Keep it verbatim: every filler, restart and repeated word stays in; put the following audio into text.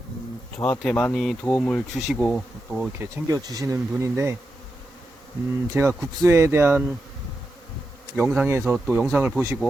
음, 저한테 많이 도움을 주시고 또 이렇게 챙겨 주시는 분인데, 음, 제가 굽수에 대한 영상에서 또 영상을 보시고.